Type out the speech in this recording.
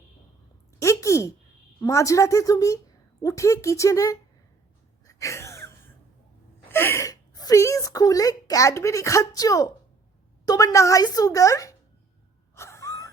এ কি, মাঝরাতে তুমি উঠে কিচেনে ফ্রিজ খুলে ক্যাডবেরি খাচ্ছ? তোমার না হাই সুগার?